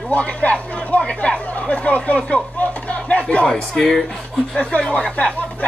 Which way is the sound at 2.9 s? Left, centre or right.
Left.